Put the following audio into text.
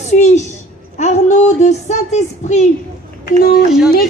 Suit Arnaud de Saint-Esprit. Non, les